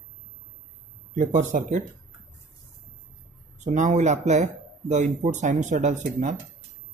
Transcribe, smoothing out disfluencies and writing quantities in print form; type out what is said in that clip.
Clipper circuit. So now we'll apply the input sinusoidal signal.